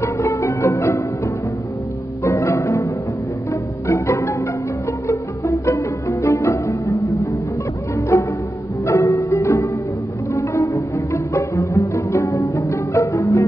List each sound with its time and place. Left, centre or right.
0.0 s music: left
8.1 s music: left
10.3 s cello: left
11.3 s music: left